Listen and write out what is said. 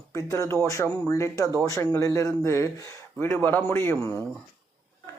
பித்ருதோஷம் உள்ளிட்ட தோஷங்களிலிருந்து விடுபட முடியும்.